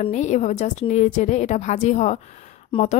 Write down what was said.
নেই, এভাবে জাস্ট নেড়ে চেড়ে এটা ভাজি হওয়ার মতো।